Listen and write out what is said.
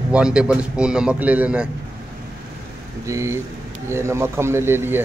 1 table spoon नमक ले लेना है जी। ये नमक हमने ले लिया है।